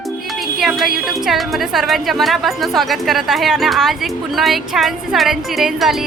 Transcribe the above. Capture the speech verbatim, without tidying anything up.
मी पिंकी आपल्या यूट्यूब चॅनलमध्ये सर्वांच्या मनापासून स्वागत करत आहे आणि आज एक पुन्हा एक छानशी साड्यांची रेंज आली.